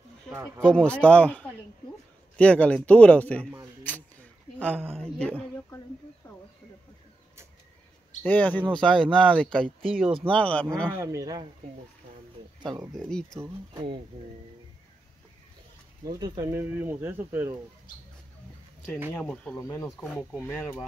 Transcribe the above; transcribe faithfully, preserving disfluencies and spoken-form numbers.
Cómo estaba. Tiene calentura usted. Ay, Dios. Ella así no sabe nada de caitillos, nada, mira. Nada, mira cómo están. Hasta los deditos, ¿no? Uh-huh. Nosotros también vivimos eso, pero teníamos por lo menos cómo comer, ¿va?